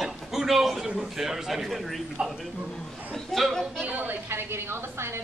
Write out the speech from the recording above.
Who knows and who cares anyway? So, Like kind of getting all the sign.